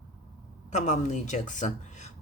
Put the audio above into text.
tamamlayacaksın.